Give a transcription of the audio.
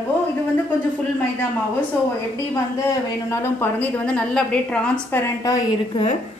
இது வந்து கொஞ்சம் ஃபுல் மைதா மாவு. ஸோ எப்படி வந்து வேணும்னாலும் பாருங்கள். இது வந்து நல்லா அப்படியே டிரான்ஸ்பரண்ட்டாக இருக்குது.